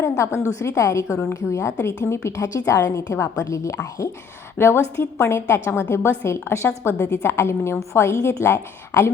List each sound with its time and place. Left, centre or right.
0.2 s a woman's voice: left
4.5 s a woman's voice: left